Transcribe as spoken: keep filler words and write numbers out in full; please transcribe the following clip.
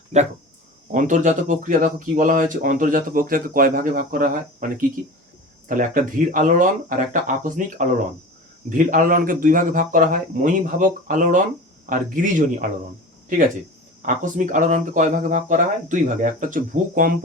দেখো অন্তর্জাত প্রক্রিয়া, দেখো কি বলা হয়েছে, অন্তর্জাত প্রক্রিয়াকে কয় ভাগে ভাগ করা হয়, মানে কি কি? তাহলে একটা ধীর আলোড়ন আর একটা আকস্মিক আলোড়ন। ধীর আলোড়নকে দুই ভাগে ভাগ করা হয়, মহিভাবক আলোড়ন আর গিরিজনী আলোড়ন। ঠিক আছে, আকস্মিক আলোড়নকে কয় ভাগে ভাগ করা হয়? দুই ভাগে, একটা হচ্ছে ভূকম্প।